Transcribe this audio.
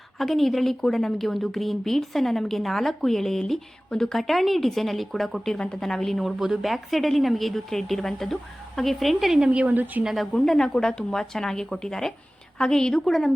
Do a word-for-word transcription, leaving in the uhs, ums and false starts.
ಹಾಗೆಯೇ ಇದರಲ್ಲಿ ಕೂಡ ನಮಗೆ ಒಂದು ಗ್ರೀನ್ ಬೀಡ್ಸ್ ಅನ್ನ ನಮಗೆ ನಾಲ್ಕು ಎಳೆಯಲ್ಲಿ ಒಂದು ಕಟಾಣಿ ಡಿಸೈನ್ ಅಲ್ಲಿ ಕೂಡ ಕೊಟ್ಟಿರುವಂಥದ್ದನ್ನ ನಾವಿಲ್ಲಿ ನೋಡ್ಬೋದು. ಬ್ಯಾಕ್ ಸೈಡ್ ಅಲ್ಲಿ ನಮಗೆ ಇದು ಥ್ರೆಡ್ ಇರುವಂಥದ್ದು. ಹಾಗೆ ಫ್ರಂಟ್ ಅಲ್ಲಿ ನಮಗೆ ಒಂದು ಚಿನ್ನದ ಗುಂಡನ್ನ ಕೂಡ ತುಂಬಾ ಚೆನ್ನಾಗಿ ಕೊಟ್ಟಿದ್ದಾರೆ. ಹಾಗೆ ಇದು ಕೂಡ ನಮಗೆ.